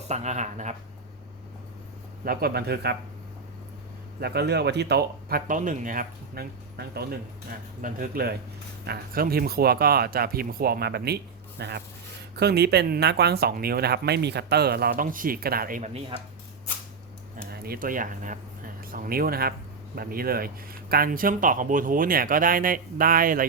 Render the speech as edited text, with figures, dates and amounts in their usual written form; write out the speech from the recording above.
สั่งอาหารนะครับ แล้วกดบันทึกครับ แล้วก็เลือกไว้ที่โต๊ะพักโต๊ะหนึ่งนะครับ นั่งโต๊ะหนึ่งบันทึกเลย เครื่องพิมพ์ครัวก็จะพิมพ์ครัวออกมาแบบนี้นะครับ เครื่องนี้เป็นหน้ากว้าง 2 นิ้วนะครับ ไม่มีคัตเตอร์ เราต้องฉีกกระดาษเองแบบนี้ครับ อันนี้ตัวอย่างนะครับ2 นิ้วนะครับ แบบนี้เลย การเชื่อมต่อของบลูทูธเนี่ยก็ได้ระ